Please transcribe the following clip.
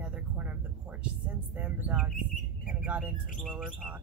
Other corner of the porch. Since then, the dogs kind of got into the lower pocket.